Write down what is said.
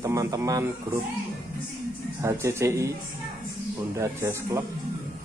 Teman-teman grup HCCI Honda Jazz Club.